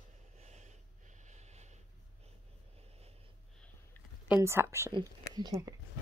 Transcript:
Inception.